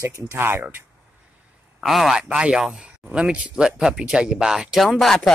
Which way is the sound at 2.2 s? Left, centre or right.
Centre.